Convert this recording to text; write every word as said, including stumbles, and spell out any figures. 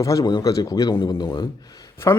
사십오 년까지 국외 독립운동은.